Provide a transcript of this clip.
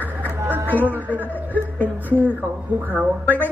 คือว่ามันเป็นชื่อของภูเขา เป็น